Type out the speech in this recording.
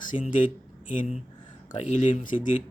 Sindit in kailim sidit.